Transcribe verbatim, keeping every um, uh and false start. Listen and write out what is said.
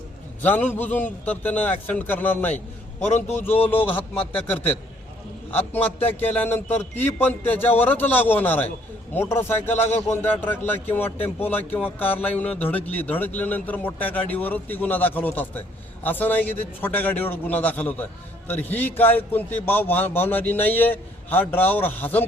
जाणून बुजून तर त्यानं ॲक्सिडेंट करणार नाही, परंतु जो लोक आत्महत्या करतात, आत्महत्या केल्यानंतर ती पण त्याच्यावरच लागू होणार आहे. मोटरसायकल अगर कोणत्या ट्रकला किंवा टेम्पोला किंवा कारला येऊन धडकली, धडकल्यानंतर मोठ्या गाडीवरच ती गुन्हा दाखल होत असते. असं नाही की ते छोट्या गाडीवर गुन्हा दाखल होत आहे. तर ही काय कोणती बाव भा भावणारी नाही आहे. हा ड्रायव्हर हजम.